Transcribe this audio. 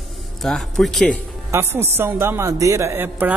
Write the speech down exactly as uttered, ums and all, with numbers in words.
tá? Por quê? A função da madeira é para